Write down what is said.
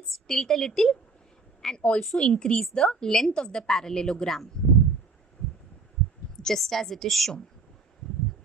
Tilt a little and also increase the length of the parallelogram, just as it is shown.